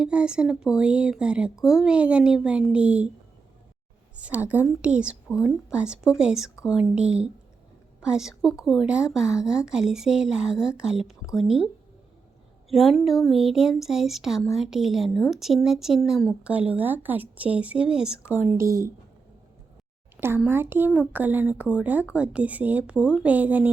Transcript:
వాసన పోయే వరకు వేగనివ్వండి. సగం టీ స్పూన్ పసుపు వేసుకోండి. పసుపు కూడా బాగా కలిసేలాగా కలుపుకొని 2 మీడియం సైజ్ టమాటీలను చిన్న చిన్న ముక్కలుగా కట్ చేసి వేసుకోండి. టమాటీ ముక్కలను కూడా కొద్దిసేపు వేగనివ్వండి.